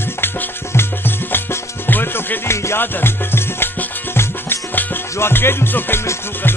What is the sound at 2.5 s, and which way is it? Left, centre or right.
Music, left.